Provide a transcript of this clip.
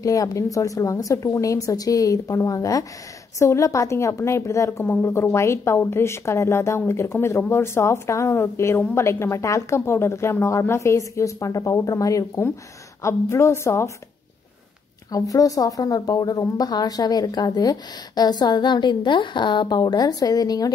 Clay அப்படின்னு சொல்லி சொல்லுவாங்க. ஸோ 2 நேம்ஸ் வச்சு இது பண்ணுவாங்க. ஸோ உள்ளே பார்த்தீங்க அப்படின்னா இப்படி தான் இருக்கும். உங்களுக்கு ஒரு ஒயிட் பவுடரிஷ் கலரில் தான் உங்களுக்கு இருக்கும். இது ரொம்ப ஒரு சாஃப்டான ஒரு கிளே, ரொம்ப லைக் நம்ம டால்கம் பவுடர் இருக்குல்ல, நம்ம நார்மலாக ஃபேஸ்க்கு யூஸ் பண்ணுற பவுடர் மாதிரி இருக்கும். அவ்வளோ சாஃப்டான ஒரு பவுடர், ரொம்ப ஹார்ஷாகவே இருக்காது. ஸோ அதுதான் வந்துட்டு இந்த பவுடர். ஸோ இது நீங்கள் வந்து